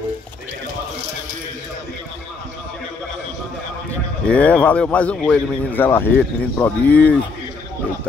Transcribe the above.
É, valeu mais um boi do menino Zé Barreto, menino prodígio. Eita.